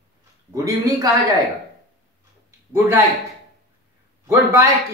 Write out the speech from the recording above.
Good evening कहा जाएगा, good night, good bye.